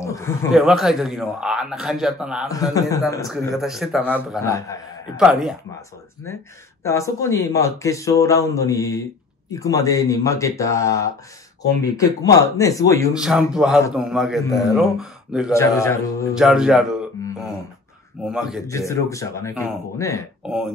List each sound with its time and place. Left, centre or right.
0.0 s a sound: centre
0.6 s a man's voice: centre
2.4 s speech: centre
3.3 s a man's voice: centre
4.5 s speech: centre
5.2 s a man's voice: centre
6.8 s speech: centre
13.1 s a man's voice: centre
16.3 s a man's voice: centre
18.7 s speech: centre
20.4 s a man's voice: centre